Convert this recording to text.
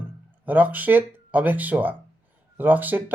রক্ষেত অবেক্ষোয়া, রক্ষেতটা।